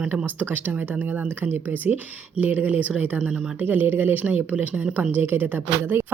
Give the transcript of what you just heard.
అంటే మస్తు కష్టం అవుతుంది కదా, అందుకని చెప్పేసి లేట్గా లేసుడు అవుతుంది అనమాట. ఇక లేట్గా లేచినా ఎప్పుడు లేచినా కానీ పని చేయకైతే తప్పదు కదా.